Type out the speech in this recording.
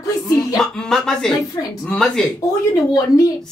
Kwĩsilya. Masi. My friend. Masi. Ũyũ nĩ woni.